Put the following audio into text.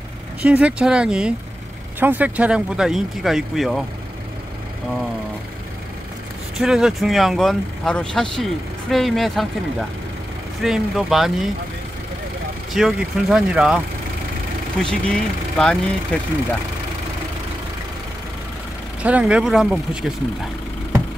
흰색 차량이 청색 차량보다 인기가 있고요. 수출에서 중요한 건 바로 샤시 프레임의 상태입니다. 프레임도 많이, 지역이 군산이라 부식이 많이 됐습니다. 차량 내부를 한번 보시겠습니다.